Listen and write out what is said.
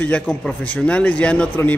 Ya con profesionales, ya en otro nivel.